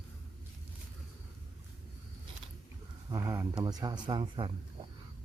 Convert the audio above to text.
อาหารธรรมชาติสร้างสรรค์